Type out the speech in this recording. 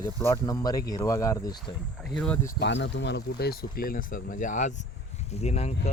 म्हणजे plot number 1 हिरवागार दिसतोय. हिरवा दिसतो. पानं तुम्हाला कुठेही सुकले नसतात. म्हणजे आज दिनांक